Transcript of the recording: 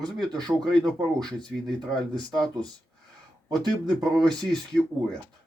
Розумієте, що Україна порушить свій нейтральний статус, потрібний проросійський уряд.